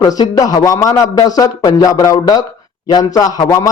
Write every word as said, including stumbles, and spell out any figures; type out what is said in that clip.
प्रसिद्ध हवामान अभ्यासक पंजाबराव डख यांचा हवामान.